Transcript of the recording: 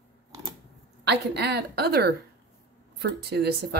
I can add other fruit to this if I